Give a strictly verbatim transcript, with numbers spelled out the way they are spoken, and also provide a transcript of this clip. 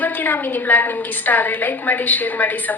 ಇವತ್ತಿನ mini vlog ನಿಮ್ಗೆ ಇಷ್ಟ ಆದರೆ ಲೈಕ್ ಮಾಡಿ, ಶೇರ್ ಮಾಡಿ.